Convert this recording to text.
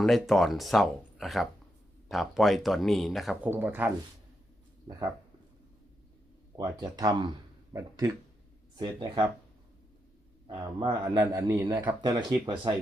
ในตอนเช้านะครับ ถ้าปล่อยตอนนี้นะครับ คงบ่ทันนะครับ กว่าจะทำบันทึกเสร็จนะครับ มาอันนั้นอันนี้นะครับ แต่ละคลิปก็ใช้